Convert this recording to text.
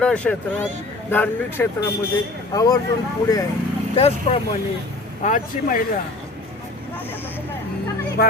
क्षेत्रात, धार्मिक क्षेत्रामध्ये आवर्जून पुढे आहे. त्याचप्रमाणे आजची महिला.